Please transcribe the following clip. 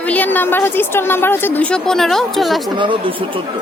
Pavilion number হচ্ছে, stall number হচ্ছে 215। চলে আসতে 15, 214।